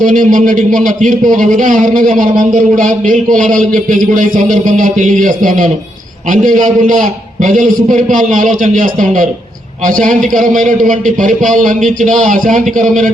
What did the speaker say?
మొన్నటికి మొన్న తీర్పు ఒక ఉదాహరణగా మనం అందరూ కూడా మేల్కోవాలని చెప్పేసి కూడా ఈ సందర్భంగా తెలియజేస్తున్నాను. అంతేకాకుండా ప్రజలు సుపరిపాలన ఆలోచన చేస్తూ ఉన్నారు. అశాంతికరమైనటువంటి పరిపాలన అందించిన, అశాంతికరమైన.